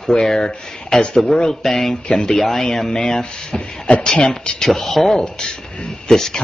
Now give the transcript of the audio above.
Where, as the World Bank and the IMF attempt to halt this